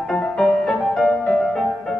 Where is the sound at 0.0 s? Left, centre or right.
Centre.